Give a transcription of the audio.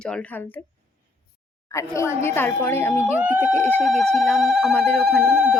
জল ঢালতে। আর এই যে তারপরে আমি ডিউটি থেকে এসে গেছিলাম আমাদের ওখানে।